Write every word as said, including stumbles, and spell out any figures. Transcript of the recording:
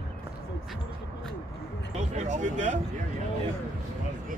Those ones did that? Yeah, yeah. Yeah.